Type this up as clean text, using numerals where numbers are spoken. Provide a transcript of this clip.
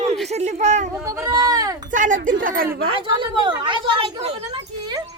কিসের লিবা? চালের দিন টাকা লিবা। আজও নেবো, আজও লাগবে। নাকি?